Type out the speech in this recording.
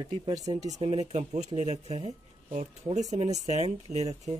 30% इसमें मैंने कंपोस्ट ले रखा है और थोड़े से मैंने सैंड ले रखे हैं।